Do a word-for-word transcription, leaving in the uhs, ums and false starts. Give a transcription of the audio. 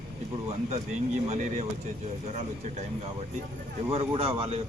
ఇప్పుడు అంతా dengue, malaria వచ్చే జ్వ- జ్వరాలు వచ్చే టైం కాబట్టి ఎవరు కూడా వాళ్ళ యొక్క.